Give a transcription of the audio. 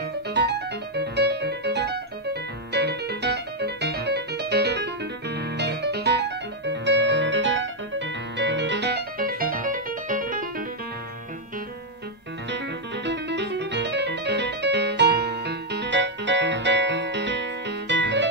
(no speech)